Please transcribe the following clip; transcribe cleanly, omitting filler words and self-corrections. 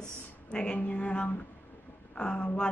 Lagyan niyo na lang.